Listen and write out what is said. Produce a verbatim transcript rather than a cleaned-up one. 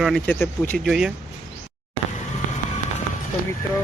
છે તે પૂછી જોઈએ. તો મિત્રો.